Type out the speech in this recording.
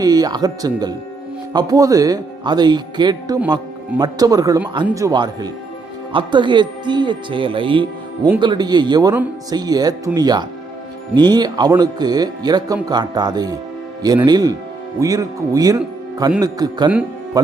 அகற்றுங்கள். அப்போது அதை கேட்டு மற்றவர்களும் அஞ்சுவார்கள். அத்தகைய தீய செயலை உங்களிடையே எவரும் செய்ய துணியார். நீ அவனுக்கு இரக்கம் காட்டாதே. ஏனெனில் உயிருக்கு உயிர், கண்ணுக்கு கண்,